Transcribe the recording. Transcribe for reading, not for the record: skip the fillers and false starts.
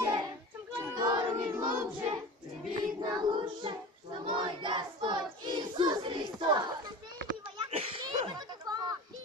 Чем корни глубже, тем видно лучше, что мой Господь Иисус Христос.